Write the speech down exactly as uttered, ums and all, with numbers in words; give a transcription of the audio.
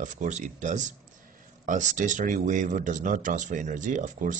Of course it does. A stationary wave does not transfer energy. Of course.